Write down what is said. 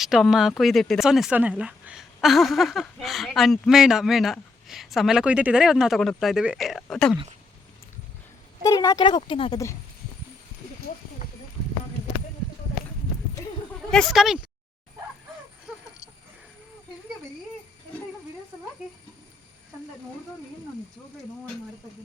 ಅಷ್ಟು ಅಮ್ಮ ಕುಯ್ದಿಟ್ಟಿದ್ದಾರೆ. ಸೊನ್ನೆ ಸೊನ್ನೆ ಅಲ್ಲ, ಅಂಟ್ ಮೇಣ ಮೇಣ. ಸೊ ಅಮ್ಮ ಎಲ್ಲ ಕುಯ್ದಿಟ್ಟಿದ್ದಾರೆ. ಇವಾಗ ನಾವು ತಗೊಂಡು ಹೋಗ್ತಾ ಇದ್ದೀವಿ. ತಗೊಂಡು. ಸರಿ, ನಾ ಕೆಳಗೆ ಹೋಗ್ತೀನಿ ಹಾಗಾದ್ರೆ. Yes, coming. ಹಿಂಗೆ ಬರೀ ಎಂತ ವಿಡಿಯೋ ಸಲುವಾಗಿ ಚಂದ ನೋಡಿದವ್ರು ಏನು ನಾನು ನಿಜವಾಗ್ಲೂ ಏನೋ ಒಂದು ಮಾಡ್ತಾ ಇದ್ದೀನಿ.